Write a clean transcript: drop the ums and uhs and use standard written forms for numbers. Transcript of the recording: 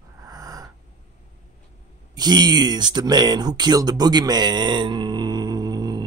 He is the man who killed the boogeyman.